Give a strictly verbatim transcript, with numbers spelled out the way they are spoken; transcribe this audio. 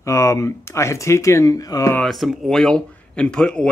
Um, I have taken uh, some oil and put oil.